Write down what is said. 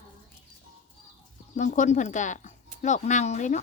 บางคนเพิ่นก็ลอกหนังเลยเนาะ